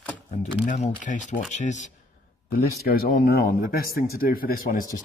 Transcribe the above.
And enamel cased watches. The list goes on and on. The best thing to do for this one is just